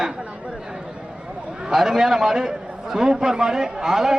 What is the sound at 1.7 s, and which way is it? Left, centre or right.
A man's voice, centre.